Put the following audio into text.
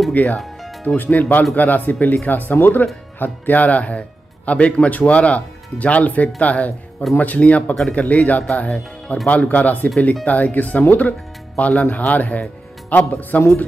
गया तो उसने बालू का राशि पे लिखा समुद्र हत्यारा है। अब एक मछुआरा जाल फेंकता है और मछलियां पकड़ कर ले जाता है और बालू का राशि पे लिखता है कि समुद्र पालनहार है। अब समुद्र।